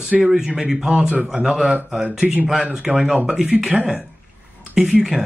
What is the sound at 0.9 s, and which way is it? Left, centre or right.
Speech, right.